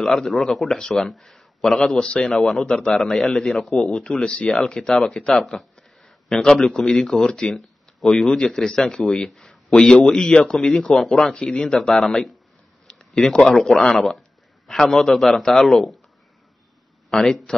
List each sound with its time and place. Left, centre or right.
0.0 s a man's voice: centre
2.0 s a man's voice: centre
4.0 s a man's voice: centre
12.8 s a sound: centre
13.5 s a man's voice: centre
14.9 s a man's voice: centre
17.1 s a man's voice: centre